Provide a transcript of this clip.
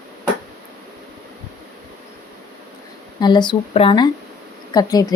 நல்ல சூப்பரான கட்லெட்.